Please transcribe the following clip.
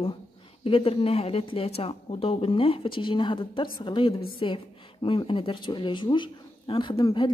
الا درناه على 3 وضوبناه فتيجينا هذا الضرس غليظ بزاف. المهم أنا درته على جوج، غنخدم بهاد.